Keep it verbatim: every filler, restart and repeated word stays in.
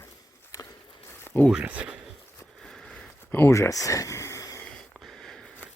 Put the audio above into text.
Ужас. Ужас.